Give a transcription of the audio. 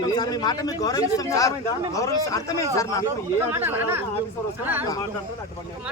Sir, మీ మాట మీకు గౌరవిస్తాం సార్, గౌరవిస్తాం. అర్థమైంది సార్ మాకు. ఏ ఆఫీసర్ వస్తారో మాట్లాడతారు. అటువంటి.